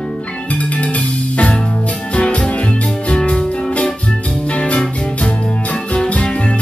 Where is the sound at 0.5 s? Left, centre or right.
Left.